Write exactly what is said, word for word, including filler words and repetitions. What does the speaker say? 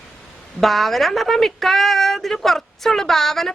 ഭാവന എന്ന് പറഞ്ഞാൽ മിക്ക ഇതിലും കുറച്ചുള്ളൂ ഭാവന.